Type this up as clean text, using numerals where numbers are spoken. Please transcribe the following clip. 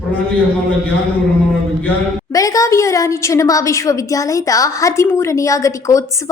प्रणाली, हमारा ज्ञान और हमारा विज्ञान। ಬೆಳಗಾವಿಯ ರಾಣಿ ಚೆನ್ನಮ್ಮ ವಿಶ್ವವಿದ್ಯಾಲಯದ 13ನೆಯ ಘಟಿಕೋತ್ಸವ.